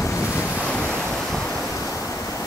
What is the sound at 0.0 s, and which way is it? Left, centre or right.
Waves, left.